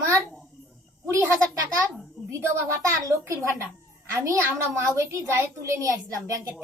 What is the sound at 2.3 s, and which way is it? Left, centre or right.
A child's voice, right.